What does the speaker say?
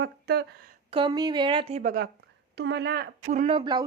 फक्त कमी वेळात हे बघा, तुम्हाला पूर्ण ब्लाऊज.